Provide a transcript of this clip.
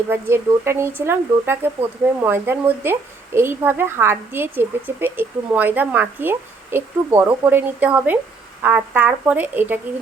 এবার যে ডোটা নিয়েছিলাম, ডোটাকে প্রথমে ময়দার মধ্যে এইভাবে হাত দিয়ে চেপে চেপে একটু ময়দা মাখিয়ে একটু বড় করে নিতে হবে। আর তারপরে এটাকে।